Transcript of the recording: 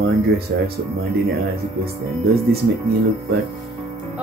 One dress or something, and then you ask the question, does this make me look fat?